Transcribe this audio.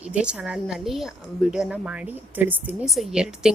ಇದೇ ಚಾನಲ್ನಲ್ಲಿ ವಿಡಿಯೋನ ಮಾಡಿ ತಿಳಿಸ್ತೀನಿ. ಸೊ 2 ತಿಂಗಳು.